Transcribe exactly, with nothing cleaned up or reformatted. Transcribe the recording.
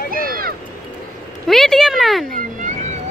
Video बनाने।